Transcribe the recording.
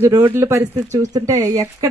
రోడ్ల పరిస్థితి చూస్తుంటే ఎక్కడ.